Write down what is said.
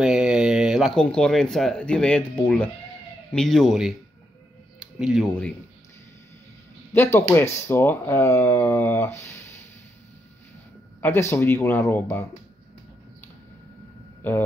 La concorrenza di Red Bull migliori, migliori. Detto questo, adesso vi dico una roba.